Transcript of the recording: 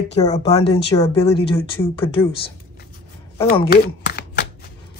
Your abundance, your ability to produce. That's what I'm getting.